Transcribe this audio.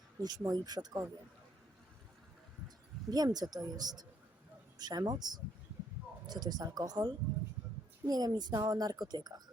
Niż moi przodkowie. Wiem, co to jest przemoc, co to jest alkohol. Nie wiem nic o narkotykach.